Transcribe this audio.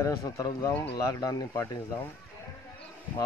వైరస్ను తరుముదాం, లాక్డౌన్ని పాటిద్దాం.